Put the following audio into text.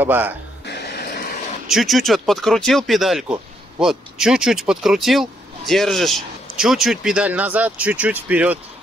Оба. Чуть-чуть вот подкрутил педальку. Вот, чуть-чуть подкрутил, держишь. Чуть-чуть педаль назад, чуть-чуть вперед.